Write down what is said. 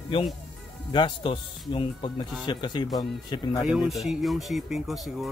Yung gastos, yung pag nag-ship kasi ibang shipping natin dito. Yung shipping ko siguro.